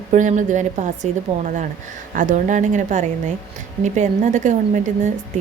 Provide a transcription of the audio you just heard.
എപ്പോഴും നമ്മൾ ഇതുവരെ പാസ് ചെയ്ത് പോണതാണ്. അതുകൊണ്ടാണ് ഇങ്ങനെ പറയുന്നത്. ഇനിയിപ്പോൾ എന്നതൊക്കെ ഗവൺമെൻറ്റിൽ നിന്ന്.